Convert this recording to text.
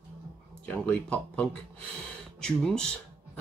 Jangly pop punk tunes.